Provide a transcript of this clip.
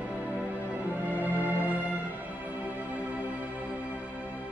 (no speech)